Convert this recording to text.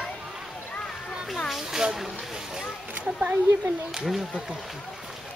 Nein. Papa, hier bin ich. Ja, Papa.